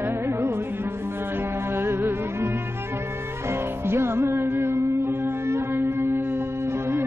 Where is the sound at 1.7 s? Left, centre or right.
Right.